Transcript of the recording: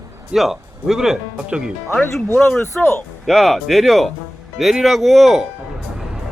야, 왜 그래? 갑자기. 아니, 지금 뭐라 그랬어? 야, 내려. 내리라고.